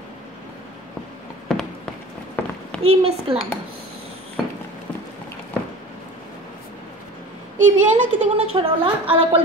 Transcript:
Y mezclamos. Y bien, aquí tengo una charola a la cual